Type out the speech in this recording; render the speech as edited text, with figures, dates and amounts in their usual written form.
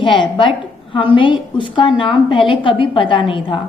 है, बट हमें उसका नाम पहले कभी पता नहीं था।